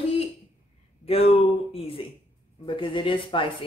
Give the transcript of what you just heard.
Heat, go easy because it is spicy.